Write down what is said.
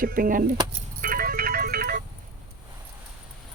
Shipping అండి.